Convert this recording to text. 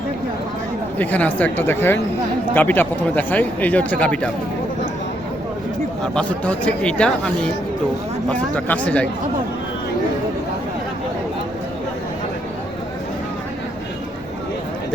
এখানে আছে একটা, দেখেন গাবিটা প্রথমে দেখাই। এই যে হচ্ছে গাবিটা, আর বাছুরটা হচ্ছে এইটা। আমি একটু বাছুরটার কাছে যাই।